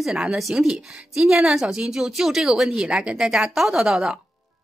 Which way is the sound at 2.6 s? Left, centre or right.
Centre.